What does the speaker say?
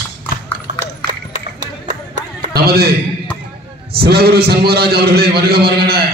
நமது சிவகுரு சண்முகராஜ் அவர்களை வருக வருகன.